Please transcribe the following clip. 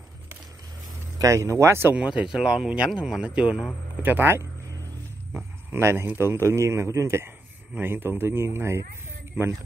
Cây thì nó quá sung thì sẽ lo nuôi nhánh không mà nó chưa nó có cho tái. Này là hiện tượng tự nhiên này của chú anh chị. Này hiện tượng tự nhiên này mình.